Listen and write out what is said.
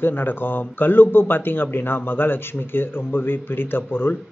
நடக்கும். கல்லுப்பு பார்த்தீங்க அப்படின்னா மகாலட்சுமிக்கு ரொம்பவே பிடித்த பொருள்.